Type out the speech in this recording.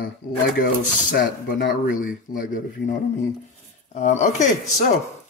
Lego set, but not really Lego, if you know what I mean. Okay, so.